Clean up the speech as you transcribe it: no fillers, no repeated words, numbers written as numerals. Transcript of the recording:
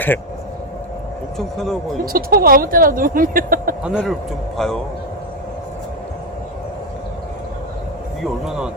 엄청 편하고 여기 좋다고 아무 때나 누우면. 하늘을 좀 봐요. 이게 얼마나.